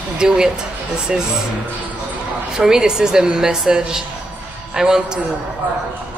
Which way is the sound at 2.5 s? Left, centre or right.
Centre.